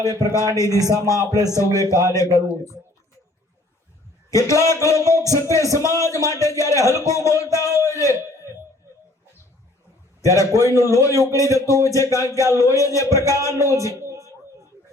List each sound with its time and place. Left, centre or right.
0.3 s speech: left
4.3 s speech: left
10.2 s a man's voice: left
12.4 s speech: right
12.6 s speech: left
14.0 s a sound: right